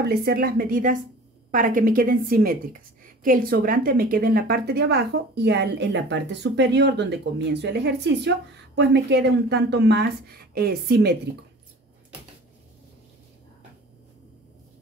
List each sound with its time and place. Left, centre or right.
0.1 s a woman's voice: right